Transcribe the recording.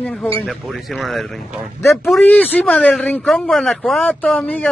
Joven? De Purísima del Rincón. De Purísima del Rincón, Guanajuato, amigas.